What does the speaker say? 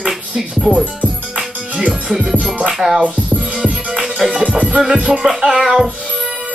MCs, boy. Yeah, feel it to my house. Hey, yeah, I feel it to my house.